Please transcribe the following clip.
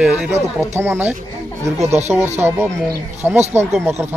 ଏଇଟା ତ ପ୍ରଥମ ନାହିଁ, ଦୀର୍ଘ 10 ବର୍ଷ ହେବ ମୁଁ ସମସ୍ତଙ୍କୁ ମକର।